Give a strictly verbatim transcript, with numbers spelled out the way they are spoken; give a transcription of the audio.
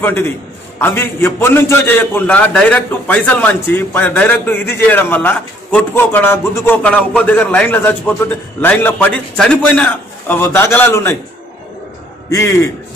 వంటిది అవి ఎప్పటి నుంచో చేయకుండా డైరెక్ట్ పైసలు మంచి డైరెక్ట్ ఇది చేయడం వల్ల కొట్టుకోకడ గుద్దుకోకడ ఒక్కో దగ్గర లైన్లో చచ్చిపోతుంటే లైన్లో పడి చనిపోయిన దాఖలాలు ఉన్నాయి. ఈ.